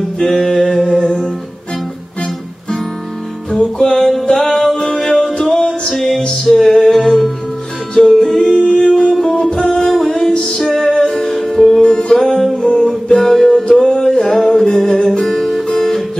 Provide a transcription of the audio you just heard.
边。不管道路有多惊险，有你我不怕危险。不管目标有多遥远。